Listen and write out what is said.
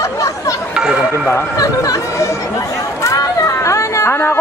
¿Pero con quién va? ¡Ana! ¡Ana!